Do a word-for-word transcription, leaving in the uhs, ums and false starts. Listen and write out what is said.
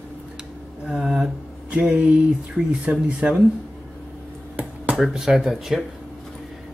Uh, J three seventy-seven, right beside that chip.